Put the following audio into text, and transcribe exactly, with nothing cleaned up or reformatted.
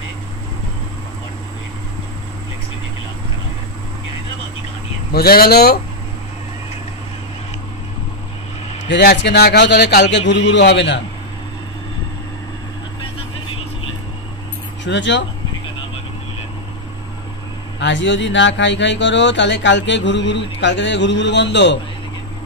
বোঝা গেল? যদি আজকে না খাও তাহলে কালকে ঘুরু ঘুরু হবে না, শুনেছ? আজ যদি না খাই খাই করো তাহলে কালকে ঘুরু ঘুরু, কালকে থেকে ঘুরু ঘুরু বন্ধ।